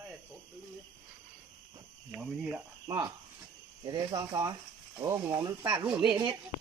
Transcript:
หัวไม่นี่ละ มา เดี๋ยวซองซอง โอ้ หัวมันตัดลูกนี่นี่